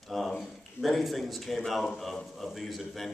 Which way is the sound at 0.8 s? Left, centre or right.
Centre.